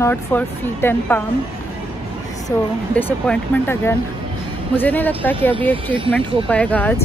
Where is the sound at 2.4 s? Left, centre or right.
Centre.